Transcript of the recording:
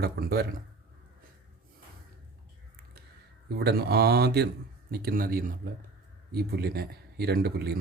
ഇവിടെ കൊണ്ടുവരണം. ഇവിടെ നിന്ന് ആദ്യം നിൽക്കുന്നതിൽ നിന്നുള്ള ഈ പുല്ലിനെ, ഈ രണ്ട് പുല്ലിൽ.